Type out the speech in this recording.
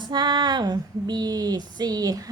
สร้าง BC.